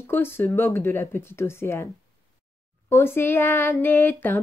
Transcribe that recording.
Nico se moque de la petite Océane. Océane est un